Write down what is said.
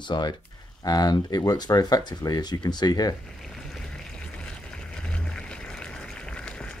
Side, and it works very effectively, as you can see here.